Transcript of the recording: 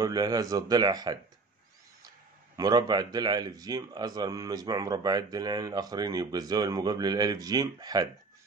لهذا الضلع حد. مربع الضلع أ ج أصغر من مجموع مربعات الضلعين الآخرين، يبقى الزاوية المقابلة لأ ج حد.